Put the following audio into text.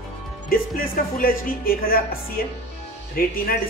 Display इसका full HD 1080 है, retina.